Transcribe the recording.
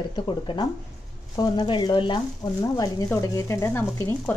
ചേർത്ത് കൊടുക്കണം. അപ്പോൾ ഒന്ന് വെള്ളമെല്ലാം ഒന്ന് വലിഞ്ഞു തുടങ്ങിയിട്ടുണ്ട്. നമുക്കിനി.